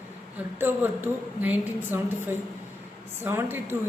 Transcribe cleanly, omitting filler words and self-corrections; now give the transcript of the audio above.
October 2, 1975, 72.